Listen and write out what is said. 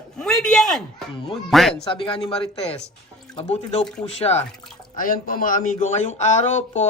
Muy bien! Muy bien, sabi nga ni Marites. Mabuti daw po siya. Ayan po mga amigo, ngayong araw po.